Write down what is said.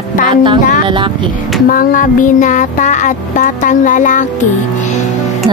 Batang Tanda. Lalaki. Mga binata at batang lalaki.